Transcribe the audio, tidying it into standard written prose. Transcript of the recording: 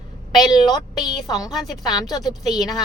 เป็นรถปี 2013.14 นะคะ